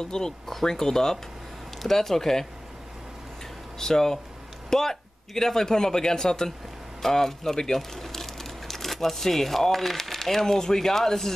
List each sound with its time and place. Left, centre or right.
0.0 s a man's voice: left
3.7 s a man's voice: centre